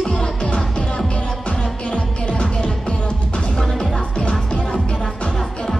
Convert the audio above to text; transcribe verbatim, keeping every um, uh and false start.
Get up, get up, get up, get up, get up, get up, get up, get up, get up. If you wanna get off, get off, get off, get off, get off, get off.